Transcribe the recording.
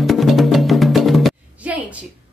Gente,